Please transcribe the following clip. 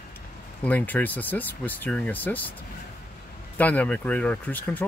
Lane trace assist with steering assist, dynamic radar cruise control.